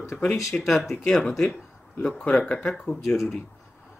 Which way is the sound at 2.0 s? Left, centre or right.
Left.